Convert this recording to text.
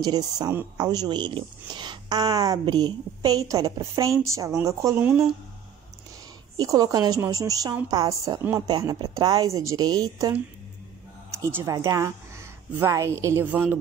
Direção ao joelho. Abre o peito, olha para frente, alonga a coluna. E colocando as mãos no chão, passa uma perna para trás, à direita. E devagar, vai elevando.